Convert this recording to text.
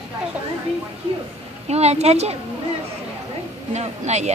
You want to touch it? No, not yet.